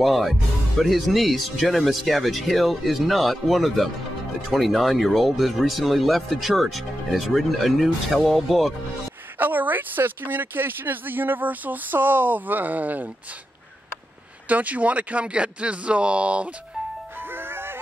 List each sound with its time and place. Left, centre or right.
0.0 s speech: centre
9.4 s speech: right
14.5 s speech: right
17.3 s music: right